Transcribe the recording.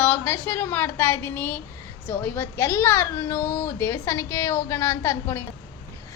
ವ್ಲಾಗ್ನ ಶುರು ಮಾಡ್ತಾ ಇದ್ದೀನಿ. ಸೊ ಇವತ್ತು ಎಲ್ಲರೂ ದೇವಸ್ಥಾನಕ್ಕೆ ಹೋಗೋಣ ಅಂತ ಅನ್ಕೊಂಡಿದ್ದೀನಿ.